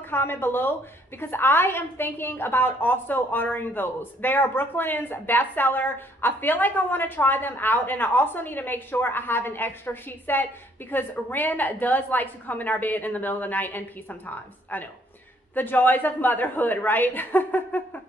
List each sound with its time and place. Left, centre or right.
0.1 s a woman's voice: left